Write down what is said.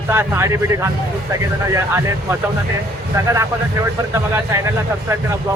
आता साडी बिडी घालून खूप सगळेजण आले, मचवतात ते सगळं दाखवतं. शेवटपर्यंत बघा, चॅनलला सबस्क्राईब करा.